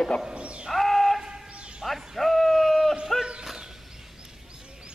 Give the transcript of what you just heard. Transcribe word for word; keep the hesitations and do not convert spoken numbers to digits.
Up.